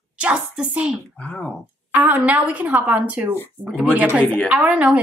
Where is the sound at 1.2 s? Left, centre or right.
Centre.